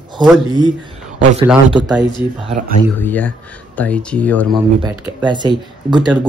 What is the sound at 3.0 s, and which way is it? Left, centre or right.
Speech, centre.